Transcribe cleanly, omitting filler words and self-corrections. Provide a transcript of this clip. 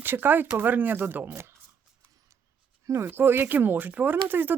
Чекають повернення додому. Ну, які можуть повернутися.